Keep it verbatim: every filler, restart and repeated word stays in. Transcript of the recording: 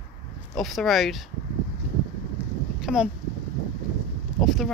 Off the road. Come on. Off the road.